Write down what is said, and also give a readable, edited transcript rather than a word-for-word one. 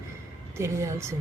తెలియాల్సిందే.